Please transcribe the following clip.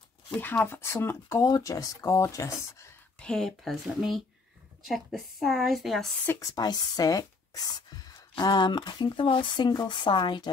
We have some gorgeous, gorgeous papers. Let me check the size. They are 6 by 6. I think they're all single-sided.